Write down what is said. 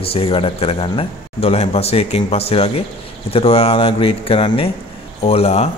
Office එකේ වැඩක් කරගන්න. 12න් පස්සේ 1න් පස්සේ වගේ. එතකොට ඔයාලා ග්‍රීට් කරන්නේ "Hola".